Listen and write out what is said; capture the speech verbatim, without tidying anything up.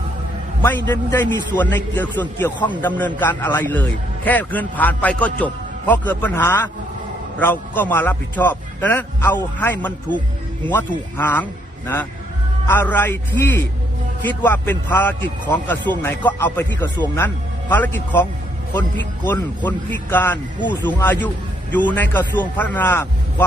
ไม่ได้ได้มีส่วนในเกี่ยวส่วนเกี่ยวข้องดำเนินการอะไรเลย แค่เงินผ่านไปก็จบพอเกิดปัญหา เราก็มารับผิดชอบ ดังนั้นเอาให้มันถูกหัวถูกหางนะ อะไรที่คิดว่าเป็นภารกิจของกระทรวงไหนก็เอาไปที่กระทรวงนั้น ภารกิจของคนพิกลคนพิการผู้สูงอายุอยู่ในกระทรวงพัฒนาความ